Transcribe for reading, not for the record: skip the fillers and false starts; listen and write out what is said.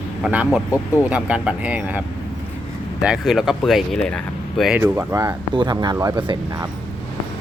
พอน้ำหมดปุ๊บตู้ทำการปั่นแห้งนะครับ แต่คือเราก็เปลือยอย่างนี้เลยนะครับ เปลือยให้ดูก่อนว่าตู้ทำงาน 100%นะครับ